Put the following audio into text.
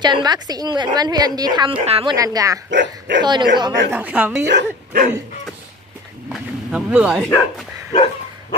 Chân bác sĩ Nguyễn Văn Huyên đi thăm khám một đàn gà. Thôi đừng có thăm khám ít. Thăm bưởi.